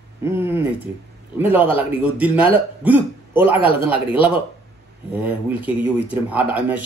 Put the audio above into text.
Ay tiri mid labaada laga dhigay oo dilmaalo gudub oo lacagaa ladan laga dhigay laba. Wiilkeyga iyo way tiri, maxaa dhacay meesha?